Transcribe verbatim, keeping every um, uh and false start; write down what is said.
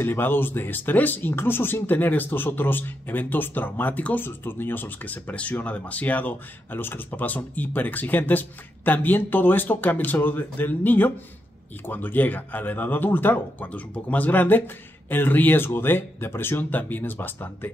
Elevados de estrés, incluso sin tener estos otros eventos traumáticos, estos niños a los que se presiona demasiado, a los que los papás son hiperexigentes, también todo esto cambia el cerebro de, del niño y cuando llega a la edad adulta o cuando es un poco más grande, el riesgo de depresión también es bastante.